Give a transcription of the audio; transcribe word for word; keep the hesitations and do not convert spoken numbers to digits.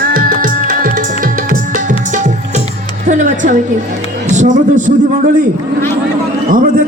ধন্যবাদ সবাইকে। সম্মানিত সুধী মণ্ডলী, আমরা।